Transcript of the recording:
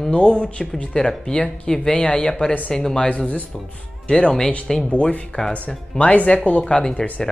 Um novo tipo de terapia que vem aí aparecendo mais nos estudos. Geralmente tem boa eficácia, mas é colocado em terceira